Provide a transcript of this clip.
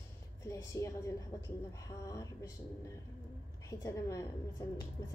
في العشية غادي نهبط للبحر باش حيت أنا ما.